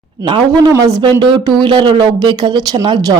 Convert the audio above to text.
ನಾವು ನಮ್ಮ husband two ವೀಲರಲ್ಲಿ ಹೋಗ್ಬೇಕಾದ್ರೆ ಚೆನ್ನಾಗಿ.